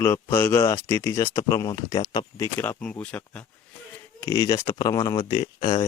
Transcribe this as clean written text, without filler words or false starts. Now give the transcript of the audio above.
फळगळ असते ती जास्त प्रमाणात होते. आता देखील आपण बघू शकता की जास्त प्रमाणामध्ये.